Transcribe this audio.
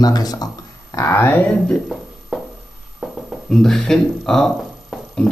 ناقص a، عاد ندخل a.